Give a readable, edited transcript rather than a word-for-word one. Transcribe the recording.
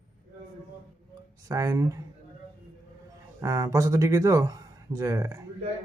Sign 75 degree তো যে।